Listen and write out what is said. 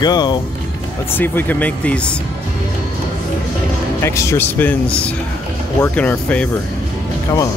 Go. Let's see if we can make these extra spins work in our favor. Come on.